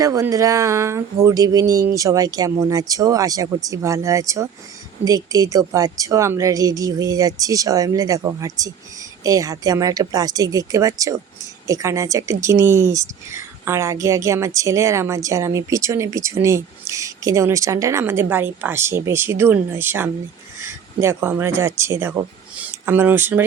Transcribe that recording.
Hello বন্ধুরা, good evening. সবাই কেমন আছো? আশা করছি ভালো আছো। দেখতেই তো পাচ্ছ আমরা রেডি হয়ে যাচ্ছি সবাই মিলে। দেখো হাঁটছি, এই হাতে আমার একটা প্লাস্টিক দেখতে পাচ্ছ, এখানে আছে একটা জিনিস। আর আগে আগে আমার ছেলে আর আমার যার, আমি পিছনে পিছনে। কিন্তু অনুষ্ঠানটা না আমাদের বাড়ির পাশে, বেশি দূর নয়, সামনে। দেখো আমরা যাচ্ছি, দেখো আমার অনুষ্ঠান বাড়ি।